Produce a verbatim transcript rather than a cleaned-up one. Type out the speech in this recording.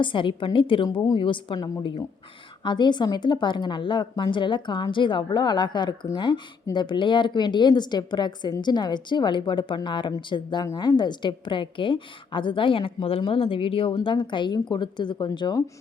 சரி பண்ணி திரும்பவும் யூஸ் பண்ண முடியும். அதே சமயத்தில் பாருங்கள், நல்லா மஞ்சளெல்லாம் காஞ்சு இது அவ்வளோ அழகாக இருக்குங்க. இந்த பிள்ளையாருக்கு வேண்டியே இந்த ஸ்டெப் ரேக் செஞ்சு நான் வச்சு வழிபாடு பண்ண ஆரம்பித்தது தாங்க இந்த ஸ்டெப் ரேக்கே. அதுதான் எனக்கு முதல் முதல்ல அந்த வீடியோவும் தாங்க கையும் கொடுத்தது கொஞ்சம்.